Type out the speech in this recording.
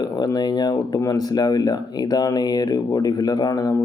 വന്നു കഴിഞ്ഞാൽ ഒട്ടും മനസ്സിലാവില്ല. ഇതാണ് ഈ ഒരു ബോഡി ഫില്ലറാണ് നമ്മൾ.